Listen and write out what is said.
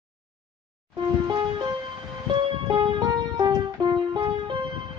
(no speech)